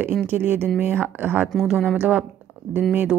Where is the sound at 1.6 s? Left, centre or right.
Centre.